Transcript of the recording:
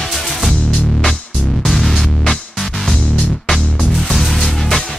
(no speech)